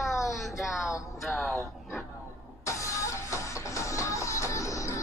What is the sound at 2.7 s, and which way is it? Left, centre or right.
Music, left.